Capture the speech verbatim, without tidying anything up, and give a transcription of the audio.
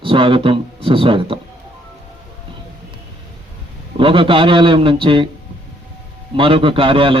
స్వాగతం, సుస్వాగతం. ఒక కార్యాలయం నుంచి మరొక కార్యాలయం.